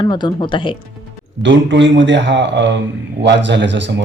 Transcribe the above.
मधून होत आहे. दोन टोळीमध्ये हा वाद झाल्याचा समोर.